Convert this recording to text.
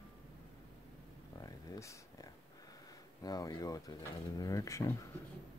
Like this, yeah. Now we go to the other direction.